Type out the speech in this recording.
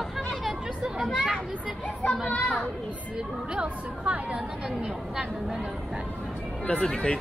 它那个就是很像，就是我们投50、50、60块的那个扭蛋的那个感觉。但是你可以。